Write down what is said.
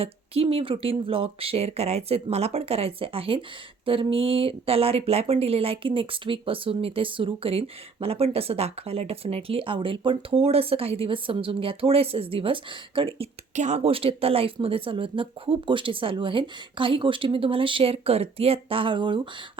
नक्की मी routine vlog share करायचे आहेत, मला पण करायचे आहेत. तर मी त्याला रिप्लाय पण दिलेला आहे की नेक्स्ट वीकपासून मी ते सुरू करीन. मला पण तसं दाखवायला डेफिनेटली आवडेल, पण थोडंसं काही दिवस समजून घ्या, थोडेसेच दिवस, कारण इतक्या गोष्टी आत्ता लाईफमध्ये चालू आहेत ना, खूप गोष्टी चालू आहेत. काही गोष्टी मी तुम्हाला शेअर करते आत्ता हळूहळू.